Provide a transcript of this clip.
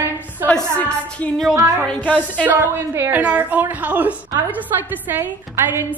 I'm so A 16-year-old prank us in our own house. I would just like to say I didn't